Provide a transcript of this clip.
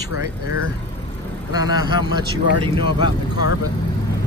Right there. I don't know how much you already know about the car, but